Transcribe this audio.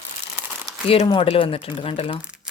ഈ ഒരു മോഡൽ വന്നിട്ടുണ്ട്, കണ്ടല്ലോ.